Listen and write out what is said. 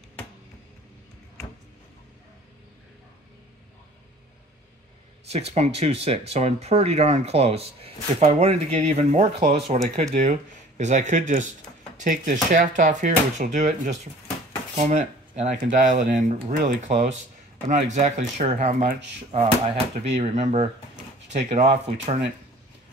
6.26, so I'm pretty darn close. If I wanted to get even more close, what I could do is I could just take this shaft off here, which will do it in just a moment, and I can dial it in really close. I'm not exactly sure how much I have to be. Remember, to take it off, we turn it.